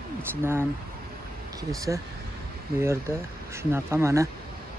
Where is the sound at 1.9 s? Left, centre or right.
Centre.